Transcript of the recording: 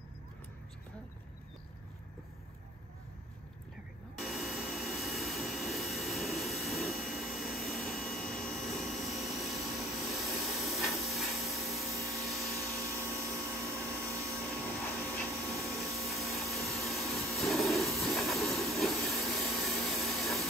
There we go.